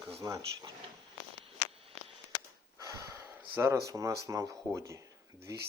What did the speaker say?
Значить, зараз у нас на вході.